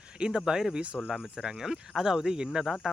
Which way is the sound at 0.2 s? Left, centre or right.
Right.